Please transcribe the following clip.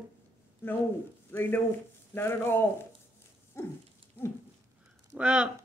No, they don't. Not at all. Well,